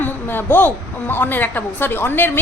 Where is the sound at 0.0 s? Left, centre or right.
Left.